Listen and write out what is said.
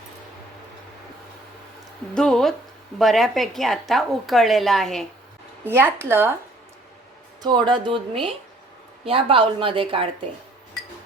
दूध बऱ्यापैकी आता उकळलेलं आहे. यातलं थोडं दूध मी या बाउलमध्ये काढते.